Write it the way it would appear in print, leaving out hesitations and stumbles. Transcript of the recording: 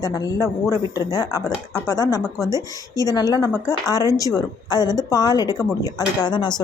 இதை நல்லா ஊற விட்டுருங்க. அப்போ தான் நமக்கு வந்து இது நல்லா நமக்கு அரைஞ்சி வரும். அதுலேருந்து பால் எடுக்க முடியும். அதுக்காக தான் நான்.